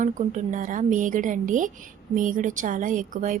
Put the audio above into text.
అనుకుంటున్నారా? మీగడండి. మీగడ చాలా ఎక్కువ.